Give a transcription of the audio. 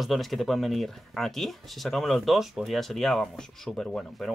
Dones que te pueden venir aquí. Si sacamos los dos, pues ya sería, vamos, súper bueno. Pero